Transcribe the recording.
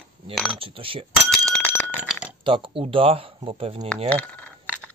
Nie wiem, czy to się tak uda, bo pewnie nie.